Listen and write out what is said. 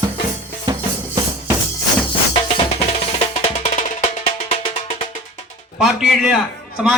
പാർട്ടിയുടെ.